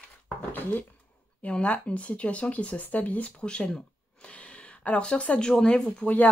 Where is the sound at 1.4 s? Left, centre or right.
Left.